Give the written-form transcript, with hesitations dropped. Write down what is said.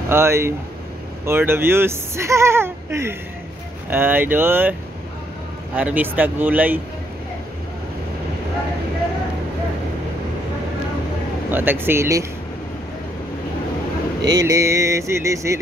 Ay, for the views. Idol. Harvest gulay. Matag sili. Sili, sili, sili.